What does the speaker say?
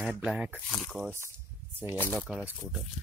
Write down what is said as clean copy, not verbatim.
Matte black because it's a yellow color scooter.